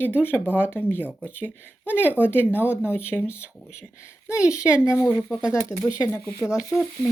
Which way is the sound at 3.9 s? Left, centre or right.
Left.